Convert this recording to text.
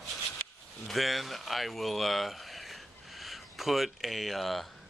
Then I will put a